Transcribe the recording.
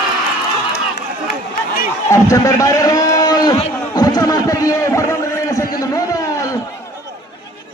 Of স্টাম্পের বাইরে বল, খোঁচা মারতে গিয়ে ওভার বাউন্ডারি গেছেন, কিন্তু নো বল।